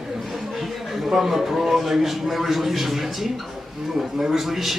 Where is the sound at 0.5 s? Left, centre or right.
Centre.